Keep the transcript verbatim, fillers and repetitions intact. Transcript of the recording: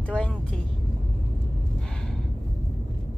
Twenty.